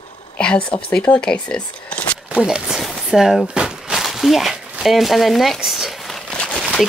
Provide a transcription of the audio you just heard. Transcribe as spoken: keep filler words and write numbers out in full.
It has obviously pillowcases with it. So yeah. Um, and then next, they